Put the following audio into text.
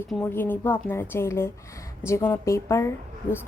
মুড়িয়ে নিব। আপনারা চাইলে যে কোনো পেপার ইউজ।